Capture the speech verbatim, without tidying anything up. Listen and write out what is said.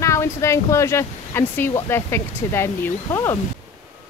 Now into their enclosure and see what they think to their new home.